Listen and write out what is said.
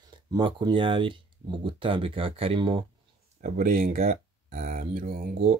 20, mu gutambika karimo burenga mirongo.